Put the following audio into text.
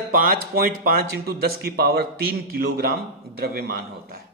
5.5 × 10 की power 3 kilogram द्रव्यमान होता है।